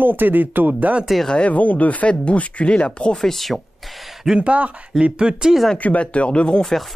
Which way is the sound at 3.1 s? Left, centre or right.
Centre.